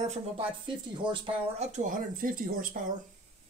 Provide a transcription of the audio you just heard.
From about 50 horsepower up to 150 horsepower.